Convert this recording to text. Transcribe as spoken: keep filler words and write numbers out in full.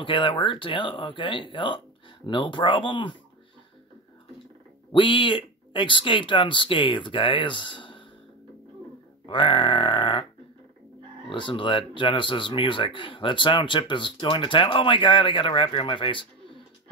Okay, that worked. Yeah, okay, yeah. No problem. We escaped unscathed, guys. Listen to that Genesis music. That sound chip is going to town. Oh my god, I got a raptor on my face.